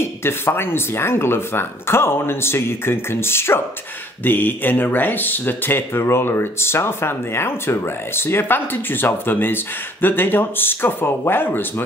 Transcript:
It defines the angle of that cone, and so you can construct the inner race, the taper roller itself, and the outer race. The advantages of them is that they don't scuff or wear as much.